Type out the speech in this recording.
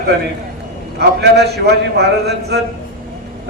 आपल्याला शिवाजी महाराजांचं.